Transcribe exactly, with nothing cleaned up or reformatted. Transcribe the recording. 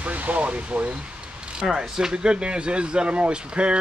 Pretty quality for you. All right, so the good news is that I'm always prepared.